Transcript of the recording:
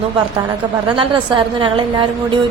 വർത്താനമൊക്കെ പറഞ്ഞ് നല്ല രസമായിരുന്നു. ഞങ്ങളെല്ലാവരും കൂടി.